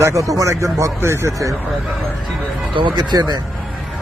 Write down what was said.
দেখো, তোমার একজন ভক্ত এসেছে, তোমাকে চেনে।